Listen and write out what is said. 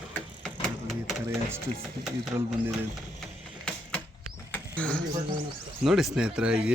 ಈ ಥರ ಎಷ್ಟು ಇದ್ರಲ್ಲಿ ಬಂದಿದೆ ನೋಡಿ ಸ್ನೇಹಿತರೆ.